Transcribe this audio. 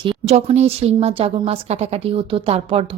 যখন এই শিং মাছ জাগর মাছ কাটাকাটি হতো, তারপর।